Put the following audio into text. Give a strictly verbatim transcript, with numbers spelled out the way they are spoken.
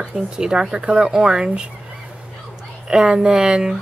Thank you, darker color orange. And then